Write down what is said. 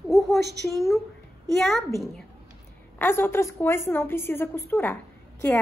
O rostinho e a abinha. As outras coisas não precisa costurar, que é